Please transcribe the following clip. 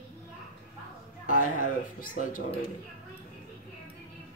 I have it for Sledge already.